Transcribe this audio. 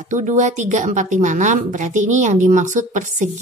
1, 2, 3, 4, 5, 6, berarti ini yang dimaksud persegi.